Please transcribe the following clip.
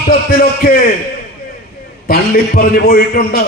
ത്തിലൊക്കെ തള്ളിപ്പറഞ്ഞു പോയിട്ടുണ്ട്.